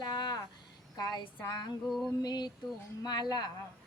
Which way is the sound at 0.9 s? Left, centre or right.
Left.